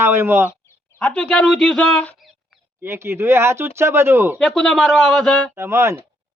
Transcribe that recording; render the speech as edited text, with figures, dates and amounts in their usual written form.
આવે એમાં. સાચું ક્યાં થયું છે? એ કીધું એ સાચું જ છે બધું. એ કોને મારવા આવે છે? તમન.